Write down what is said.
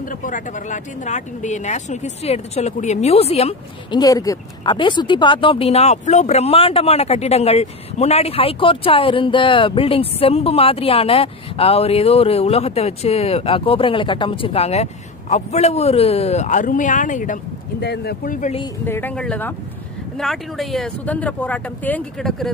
சுதந்திர போராட்ட வரலாற்று, இந்த நாட்டினுடைய நேஷனல் ஹிஸ்டரி எடுத்து சொல்லக்கூடிய மியூசியம் இங்க இருக்கு. அப்படியே சுத்தி பார்த்தோம் அப்படின்னா அவ்வளோ பிரம்மாண்டமான கட்டிடங்கள். முன்னாடி ஹைகோர்ட்டா இருந்த பில்டிங் செம்பு மாதிரியான ஒரு ஏதோ ஒரு உலோகத்தை வச்சு கோபுரங்களை கட்டமைச்சிருக்காங்க. அவ்வளவு ஒரு அருமையான இடம். இந்த புல்வெளி, இந்த இடங்கள்ல தான் இந்த நாட்டினுடைய சுதந்திர போராட்டம் தேங்கி கிடக்கிறது.